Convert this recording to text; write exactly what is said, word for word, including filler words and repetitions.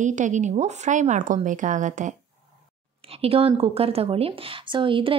ನೀಟಾಗಿ ನೀವು ಫ್ರೈ ಮಾಡ್ಕೊಬೇಕಾಗತ್ತೆ. ಈಗ ಒಂದು ಕುಕ್ಕರ್ ತಗೊಳ್ಳಿ. ಸೊ ಇದರಲ್ಲಿ.